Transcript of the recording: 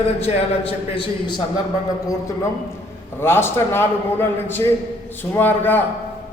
చేయాలని చెప్పేసి ఈ సందర్భంగా కోరుతున్నాం. రాష్ట్ర నాలుగు మూలల నుంచి సుమారుగా